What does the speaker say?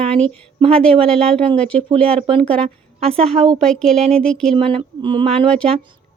आणि महादेवाला लाल रंगाचे फुले अर्पण करा. असा हा उपाय केल्याने देखील मानवाच्या.